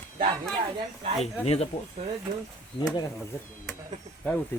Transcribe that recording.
दहावीला आल्या आणि काय ने जा. सगळं घेऊन. ने जा घराला, जा. काय होते?